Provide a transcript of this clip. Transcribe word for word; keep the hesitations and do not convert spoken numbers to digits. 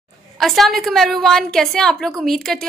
अस्सलाम वालेकुम एवरीवन, कैसे हैं आप लोग? उम्मीद करती हूँ।